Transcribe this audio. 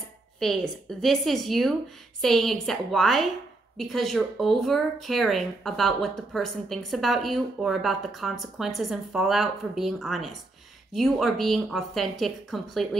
Phase. This is you saying exactly why? Because you're over caring about what the person thinks about you or about the consequences and fallout for being honest. You are being authentic completely.